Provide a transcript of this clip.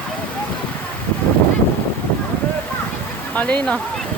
Aleyna.